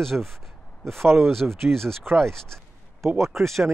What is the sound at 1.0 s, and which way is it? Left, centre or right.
Speech, right.